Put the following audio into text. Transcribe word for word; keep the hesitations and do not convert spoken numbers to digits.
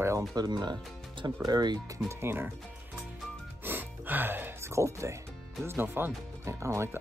And put them in a temporary container. It's cold today. This is no fun. I don't like that.